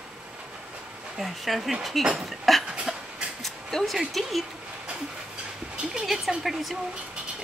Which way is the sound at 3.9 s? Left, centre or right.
Centre.